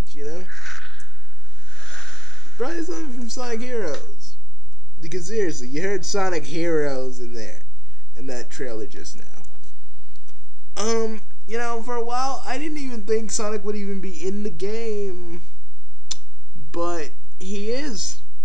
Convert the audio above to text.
You know? Probably something from Sonic Heroes. Because seriously, you heard Sonic Heroes in there, in that trailer just now. You know, for a while, I didn't even think Sonic would even be in the game. But he is.